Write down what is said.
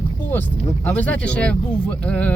Пост. А ви знаєте, що я був.